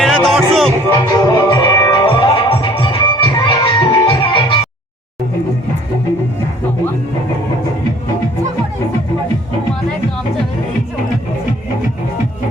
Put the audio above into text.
এরা দর্শক। মাথায় গামছা বেঁধে দিয়েছে।